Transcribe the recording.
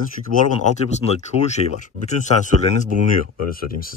Çünkü bu arabanın altyapısında çoğu şey var. Bütün sensörleriniz bulunuyor. Öyle söyleyeyim size.